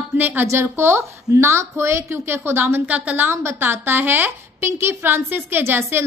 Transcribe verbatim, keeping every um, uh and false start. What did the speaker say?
अपने अजर को ना खोए, क्योंकि खुदावंद का कलाम बताता है पिंकी फ्रांसिस के जैसे।